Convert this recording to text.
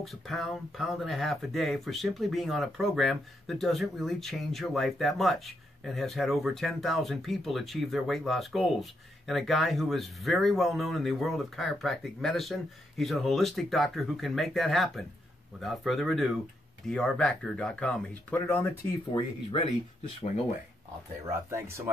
A pound, pound and a half a day for simply being on a program that doesn't really change your life that much and has had over 10,000 people achieve their weight loss goals. And a guy who is very well known in the world of chiropractic medicine. He's a holistic doctor who can make that happen. Without further ado, drvactor.com. He's put it on the tee for you. He's ready to swing away. I'll tell you, Rob, thank you so much.